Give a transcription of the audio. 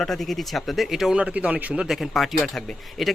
ওড়নাটা দেখিয়ে দিচ্ছি আপনাদের, এটা ওড়নাটা কিন্তু অনেক সুন্দর, দেখেন পার্টি ওয়্যার থাকবে। এটা।